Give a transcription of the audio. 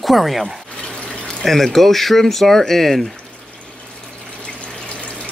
Aquarium. And the ghost shrimps are in.